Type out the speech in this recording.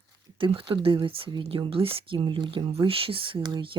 Тим, хто дивиться відео, близьким людям, вищі сили.